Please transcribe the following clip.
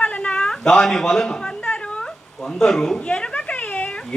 దాని వలన కొందరు ఎరుగకయే.